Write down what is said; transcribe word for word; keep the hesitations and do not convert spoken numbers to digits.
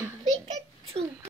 Pikachu.